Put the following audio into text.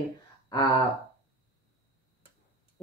A.